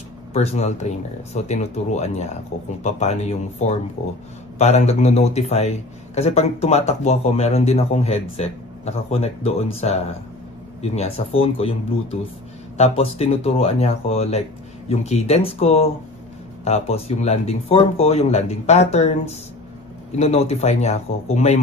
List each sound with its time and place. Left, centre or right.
0.3 s speech: centre